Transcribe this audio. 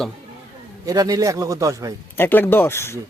এটা নিলে 1,10,000 ভাই। 1,10,000। জি।